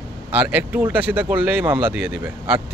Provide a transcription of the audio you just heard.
আর একটু উল্টা সিধা করলেই মামলা দিয়ে দিবে।